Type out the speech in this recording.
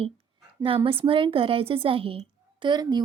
नामस्मरण करायचंच आहे तर.